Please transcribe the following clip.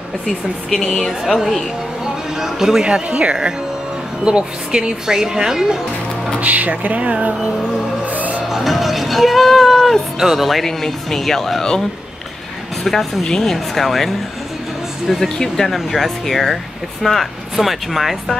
I see some skinnies. Oh wait, what do we have here? A little skinny frayed hem. Check it out. Yes! Oh, the lighting makes me yellow. So we got some jeans going. There's a cute denim dress here. It's not so much my style.